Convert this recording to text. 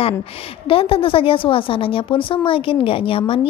Dan tentu saja suasananya pun semakin gak nyaman.